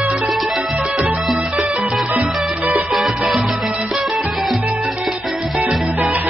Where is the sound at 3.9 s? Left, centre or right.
Centre.